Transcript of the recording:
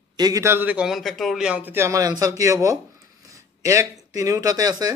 এইকেইটাৰ যদি common factor উলিয়াওঁ, তেতিয়া আমাৰ এনচাৰ কি হ'ব? 1 তিনিওটাতে আছে।